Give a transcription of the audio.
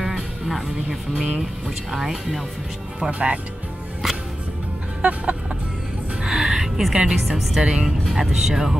Not really here for me, which I know for a fact. He's gonna do some studying at the show.